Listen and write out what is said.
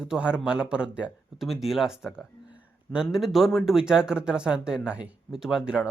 तो हार मला परत द्या, तर तुम्ही दिला असता का? नंदिनी 2 मिनिटं विचार करत त्याला सांगते, नाही, मी तुम्हाला दिला.